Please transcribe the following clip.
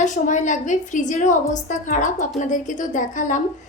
সময় লাগবে। ফ্রিজেরও অবস্থা খারাপ, আপনাদেরকে তো দেখালাম।